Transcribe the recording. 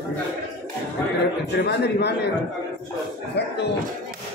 Entre banner y banner. Exacto.